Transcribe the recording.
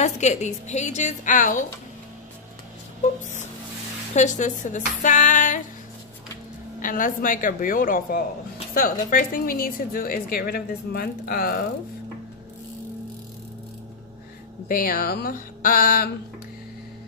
Let's get these pages out. Oops. Push this to the side. And let's make it beautiful. So the first thing we need to do is get rid of this month of. Bam.